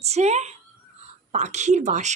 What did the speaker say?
হচ্ছে পাখির বাসা।